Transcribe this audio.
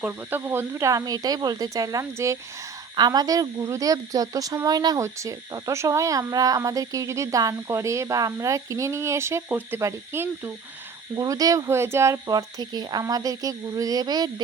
করব। তো বন্ধুরা, আমি এটাই বলতে চাইলাম যে আমাদের গুরুদেব যত সময় না হচ্ছে তত সময় আমরা আমাদের কেউ যদি দান করে বা আমরা কিনে নিয়ে এসে করতে পারি, কিন্তু গুরুদেব হয়ে যাওয়ার পর থেকে আমাদেরকে গুরুদেবের।